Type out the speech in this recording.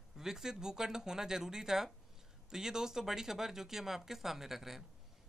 विकसित भूखंड होना जरूरी था। तो ये दोस्तों बड़ी खबर जो कि हम आपके सामने रख रहे हैं।